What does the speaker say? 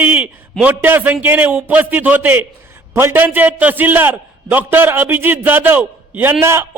मोठ्या संख्येने उपस्थित होते. फलटणचे तहसीलदार डॉक्टर अभिजित जाधव यांना.